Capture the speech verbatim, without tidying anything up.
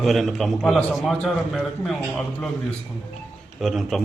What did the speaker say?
ఎవరైనా ప్రముఖులు వాళ్ళ సమాచారం మేరకు మేము అదుపులోకి తీసుకున్నాం. ఎవరైనా ప్రముఖ.